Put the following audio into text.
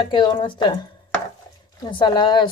Ya quedó nuestra ensalada de